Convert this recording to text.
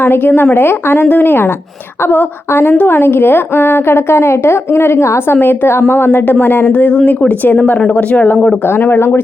കാണിക്കുന്നത് നമ്മുടെ അനന്തുവിനെയാണ്. അപ്പോൾ അനന്തു ആണെങ്കിൽ കിടക്കാനായിട്ട് ഇങ്ങനെ ഒരുങ്ങുക. ആ സമയത്ത് അമ്മ വന്നിട്ട് മോനെ അനന്തു ഇത് നീ കുടിച്ചേന്നും പറഞ്ഞിട്ട് കുറച്ച് വെള്ളം കൊടുക്കുക. അങ്ങനെ വെള്ളം കുടിച്ച്.